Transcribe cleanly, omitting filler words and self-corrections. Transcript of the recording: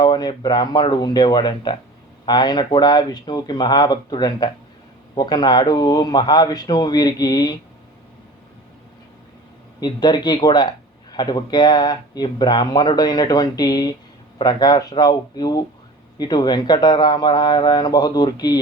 అనే బ్రాహ్మణుడు ఉండేవాడంట. ఆయన కూడా విష్ణువుకి మహాభక్తుడంట. ఒకనాడు మహావిష్ణువు వీరికి ఇద్దరికీ కూడా, అటుపక్క ఈ బ్రాహ్మణుడైనటువంటి ప్రకాశ్రావుకు ఇటు వెంకటరామనారాయణ బహదూర్కి.